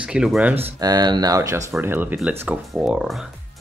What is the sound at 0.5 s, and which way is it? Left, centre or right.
Speech, centre.